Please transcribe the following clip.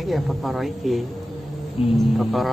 Ya perkara iki. Perkara.